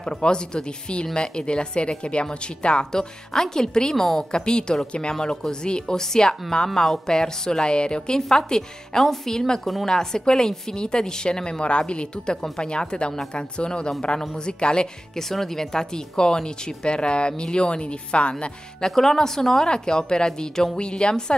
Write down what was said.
A proposito di film e della serie che abbiamo citato, anche il primo capitolo, chiamiamolo così, ossia Mamma ho perso l'aereo, che infatti è un film con una sequela infinita di scene memorabili, tutte accompagnate da una canzone o da un brano musicale che sono diventati iconici per milioni di fan. La colonna sonora, che è opera di John Williams,